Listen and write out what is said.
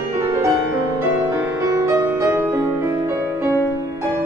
(no speech)